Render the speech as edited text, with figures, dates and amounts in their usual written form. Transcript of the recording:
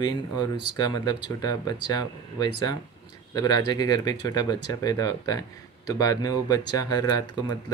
और उसका मतलब छोटा बच्चा वैसा, मतलब राजा के घर पे एक छोटा बच्चा पैदा होता है। तो बाद में वो बच्चा हर रात को मतलब।